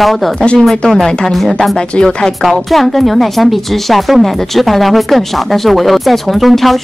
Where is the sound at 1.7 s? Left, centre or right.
Centre.